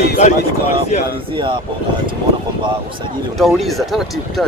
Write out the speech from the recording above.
Kumalizia hapo, tumeona kwamba usajili Utauliza taratibu.